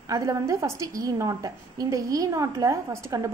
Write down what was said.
அதில் வந்து first E not, இந்த இ நாட்டில் ஃபஸ்ட்டு கண்டுபிடிச்சி.